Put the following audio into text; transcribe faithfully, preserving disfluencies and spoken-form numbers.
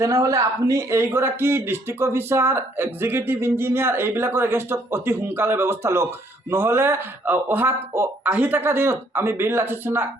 তেনেহ'লে আপুনি এইগৰাকী district officer, executive engineer এইবিলাকৰ এগেইনষ্টত অতি সোনকালে ব্যৱস্থা লওক। নহ'লে অহা আহি থকা দিনত আমি বীৰ লাচিত সেনা।